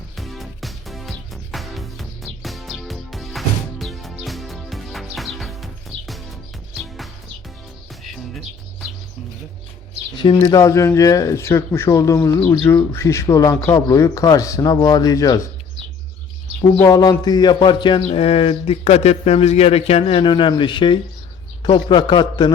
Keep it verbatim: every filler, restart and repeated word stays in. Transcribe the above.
Şimdi bunları Şimdi de az önce sökmüş olduğumuz ucu fişli olan kabloyu karşısına bağlayacağız. Bu bağlantıyı yaparken e, dikkat etmemiz gereken en önemli şey toprak hattının.